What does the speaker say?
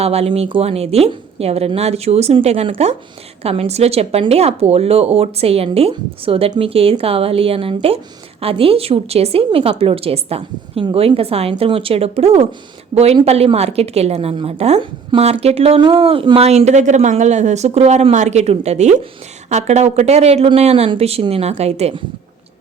కావాలి మీకు అనేది. ఎవరన్నా అది చూసుంటే కనుక కమెంట్స్లో చెప్పండి, ఆ పోల్లో ఓట్స్ వేయండి. సో that మీకు ఏది కావాలి అని అంటే అది షూట్ చేసి మీకు అప్లోడ్ చేస్తా. ఇంకా సాయంత్రం వచ్చేటప్పుడు బోయిన్పల్లి మార్కెట్కి వెళ్ళాను అనమాట. మార్కెట్లోనూ మా ఇంటి దగ్గర శుక్రవారం మార్కెట్ ఉంటుంది. అక్కడ ఒకటే రేట్లు ఉన్నాయని అనిపించింది నాకైతే.